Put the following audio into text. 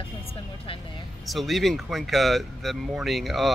Definitely spend more time there. So leaving Cuenca the morning